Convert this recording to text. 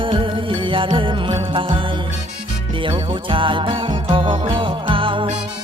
อย่าลืมเมืองใต้ เดี๋ยวผู้ชายบางกอกลอกเอา